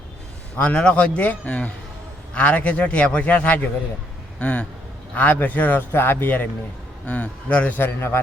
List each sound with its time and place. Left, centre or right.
0.6 s a man's voice: centre
5.9 s a man's voice: left
7.8 s a man's voice: left